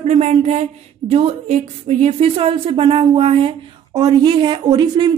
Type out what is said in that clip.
Supplement है जो एक ये फिश ऑयल से बना हुआ है और ये है ओरिफ्लेम।